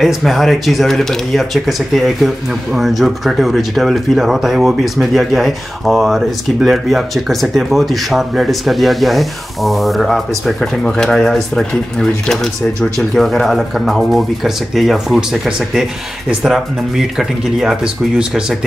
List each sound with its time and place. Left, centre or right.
0.0 s speech: centre